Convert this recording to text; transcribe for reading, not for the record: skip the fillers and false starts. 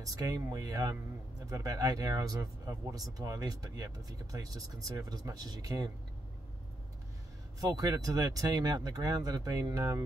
Scheme. We have got about 8 hours of water supply left, but yeah, if you could please just conserve it as much as you can. Full credit to the team out in the ground that have been